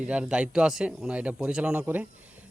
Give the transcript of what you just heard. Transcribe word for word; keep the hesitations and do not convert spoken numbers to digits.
এটার দায়িত্ব আছে, ওনারা এটা পরিচালনা করে।